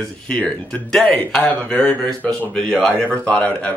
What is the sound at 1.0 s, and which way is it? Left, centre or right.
Speech, left.